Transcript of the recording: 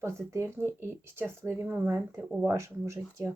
позитивні і щасливі моменти у вашому житті.